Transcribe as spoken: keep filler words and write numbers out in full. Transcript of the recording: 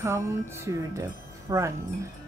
Come to the front.